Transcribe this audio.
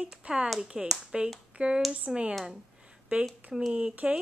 Patty cake, baker's man. Bake me cake.